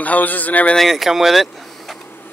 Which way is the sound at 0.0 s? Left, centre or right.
Left.